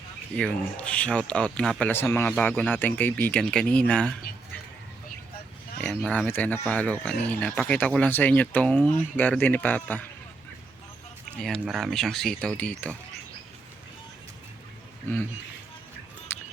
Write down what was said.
Yun, shout out nga pala sa mga bago nating kaibigan kanina. Ayan, marami tayong na-follow kanina. Pakita ko lang sa inyo tong garden ni Papa. Ayan, marami siyang sitaw dito.